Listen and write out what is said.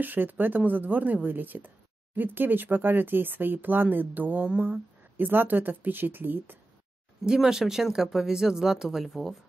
Решит, поэтому Задворный вылетит. Виткевич покажет ей свои планы дома, и Злату это впечатлит. Дима Шевченко повезет Злату во Львов.